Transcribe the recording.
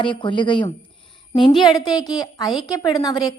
കൊല്ലുകയും നിന്റെ അടുത്തേക്ക് അയക്കപ്പെടുന്നവരെ.